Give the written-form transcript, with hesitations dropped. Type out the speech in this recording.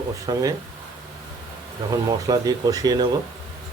ওর সঙ্গে যখন মশলা দিয়ে কষিয়ে নেব।